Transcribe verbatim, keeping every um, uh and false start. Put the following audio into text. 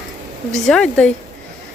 Взять да й.